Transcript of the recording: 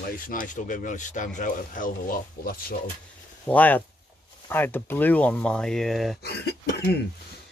It's nice, don't get me wrong, it stands out a hell of a lot, but that's sort of... Well, I had the blue on my.